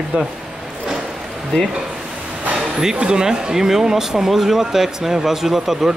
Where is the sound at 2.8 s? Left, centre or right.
Centre.